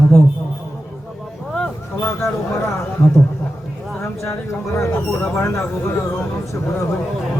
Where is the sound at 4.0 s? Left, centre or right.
Left.